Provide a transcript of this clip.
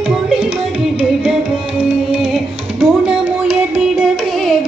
மொழி மகிழ்ந்திடவே குணமுயர்ந்திடவே.